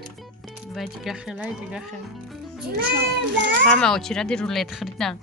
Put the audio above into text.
Вай дига хелай, дига хел. Ҳама очиради рулет хӯридан.